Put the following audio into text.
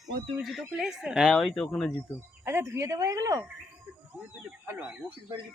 ও, তুমি জুতো খুলে এসছো? হ্যাঁ, ওই তো ওখানে জুতো। আচ্ছা, ধুয়ে দেবো এগুলো? ভালো হয় ওষুধ।